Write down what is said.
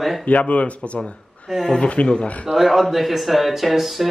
Ja byłem spocony. Po 2 minutach. No, oddech jest cięższy.